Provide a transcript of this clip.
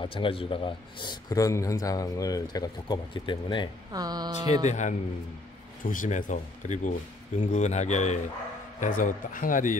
마찬가지로다가 그런 현상을 제가 겪어봤기 때문에 최대한 조심해서 그리고 은근하게 해서 항아리.